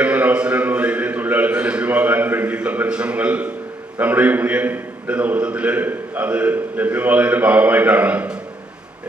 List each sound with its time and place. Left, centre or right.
0.0 s a man's voice: centre